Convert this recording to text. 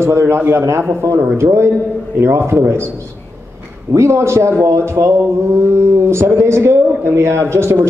Whether or not you have an Apple phone or a Droid, and you're off to the races. We launched AdWallet 7 days ago, and we have just over